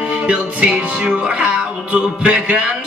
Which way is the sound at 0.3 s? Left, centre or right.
Right.